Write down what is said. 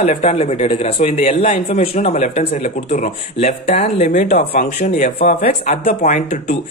Left hand limit எடுக்கிறேன். So இந்த எல்லா இன்ஃபர்மேஷனும் நம்ம லெஃப்ட் ஹேண்ட் சைடுல கொடுத்துறோம். Left hand limit of function f of x at the point 2.